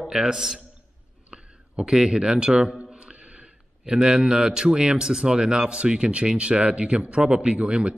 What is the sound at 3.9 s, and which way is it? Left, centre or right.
A man's voice, centre.